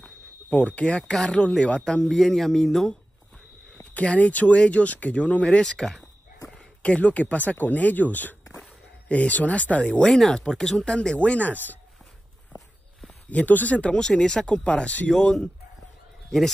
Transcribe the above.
¿Por qué a Carlos le va tan bien y a mí no? ¿Qué han hecho ellos que yo no merezca? ¿Qué es lo que pasa con ellos? Son hasta de buenas. ¿Por qué son tan de buenas? Y entonces entramos en esa comparación, y en ese